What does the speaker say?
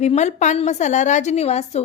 विमल पान मसाला, राजनिवास.